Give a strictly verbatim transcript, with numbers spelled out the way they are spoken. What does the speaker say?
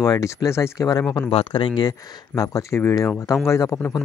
Display size के बारे में अपन बात करेंगे। मैं आपको आज के वीडियो में बताऊंगा आप अपने फ़ोन।